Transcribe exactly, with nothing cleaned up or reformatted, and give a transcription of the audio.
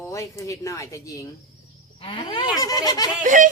ยคือเห็ดหน่อยแต่หญิง เลี้ยงก็เลยเจ๊